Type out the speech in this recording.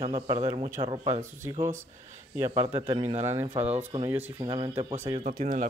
Echando a perder mucha ropa de sus hijos y aparte terminarán enfadados con ellos y finalmente pues ellos no tienen la